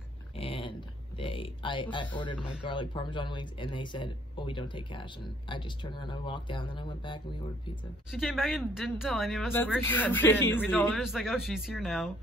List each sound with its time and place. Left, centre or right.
0.4 s a sound: left
1.2 s speech: centre
8.1 s a man's voice: centre